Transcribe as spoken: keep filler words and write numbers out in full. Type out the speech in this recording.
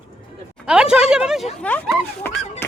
আবার সরে যাবে, হ্যাঁ।